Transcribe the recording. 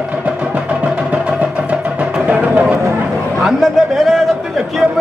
അന്നെന്റെ വേലയിടത്ത് ചക്കിയമ്മ.